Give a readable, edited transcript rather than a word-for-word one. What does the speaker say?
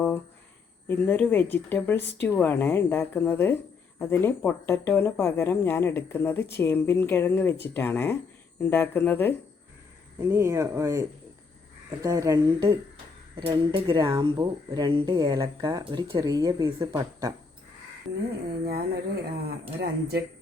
ഇന്നൊരു vegetable stew ആണ് ഉണ്ടാക്കുന്നത്. അതിന് പൊട്ടറ്റോന് പകരം ഞാൻ എടുക്കുന്നത് ചേമ്പിൻ കിഴങ്ങ് വെച്ചിട്ടാണ് ഉണ്ടാക്കുന്നത്. ഇനി രണ്ട് ഗ്രാമ്പു, 2 ഏലക്ക, ഒരു ചെറിയ പീസ് പട്ട. ഇനി ഞാനൊരു 5